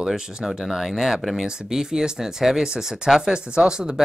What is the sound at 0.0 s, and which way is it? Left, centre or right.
Speech, centre.